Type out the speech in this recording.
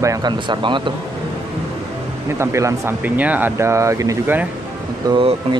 Bayangkan besar banget tuh. Ini tampilan sampingnya ada gini juga nih untuk.